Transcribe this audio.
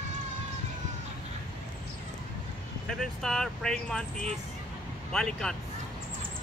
Seven Star Praying Mantis, Bali Cats.